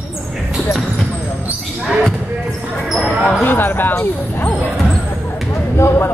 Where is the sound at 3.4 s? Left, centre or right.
Left.